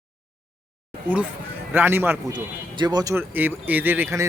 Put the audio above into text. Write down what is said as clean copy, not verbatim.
উরুফ রানিমার পুজো। যে বছর এদের এখানে।